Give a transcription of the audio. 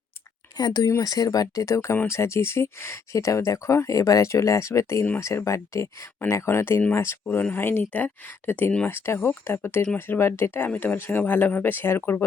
হ্যাঁ, 2 মাসের বার্থডেতেও কেমন সাজিয়েছি সেটাও দেখো। এবারে চলে আসবে 3 মাসের বার্থডে, মানে এখনও 3 মাস পূরণ হয়নি তার। তো 3 মাসটা হোক, তারপর 3 মাসের বার্থডেটা আমি তোমার সঙ্গে ভালোভাবে শেয়ার করবো।